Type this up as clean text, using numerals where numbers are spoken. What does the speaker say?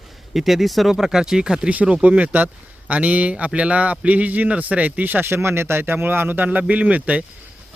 इत्यादी सर्व प्रकारची खात्रीशीर रोपं मिळतात. आणि आपल्याला आपली ही जी नर्सरी आहे ती शासन मान्यता आहे, त्यामुळं अनुदानला बिल मिळतं आहे.